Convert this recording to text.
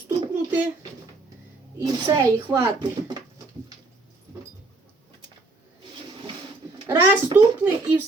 Стукнути і все, і хватить. Раз стукне і все.